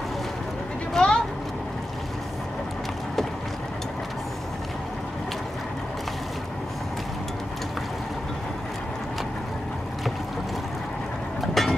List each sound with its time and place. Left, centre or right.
0.9 s vehicle: centre
11.4 s vehicle: centre